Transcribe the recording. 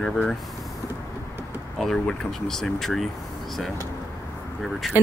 River. All their wood comes from the same tree, so whatever tree.